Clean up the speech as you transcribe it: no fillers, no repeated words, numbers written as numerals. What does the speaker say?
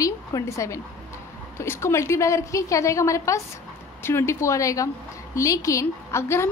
327। तो इसको मल्टीप्लाई करके क्या जाएगा हमारे पास, 324 आ जाएगा। लेकिन अगर हम